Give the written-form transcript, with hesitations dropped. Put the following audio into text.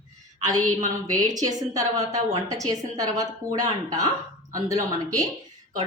అది మనం వేడి చేసిన తర్వాత, వంట చేసిన తర్వాత కూడా అంట అందులో మనకి.